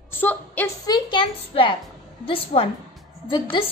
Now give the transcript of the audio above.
So if we can swap this one with this